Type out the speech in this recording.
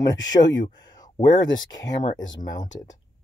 I'm going to show you where this camera is mounted.